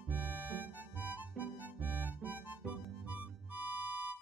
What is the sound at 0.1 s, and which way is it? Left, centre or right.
Music, right.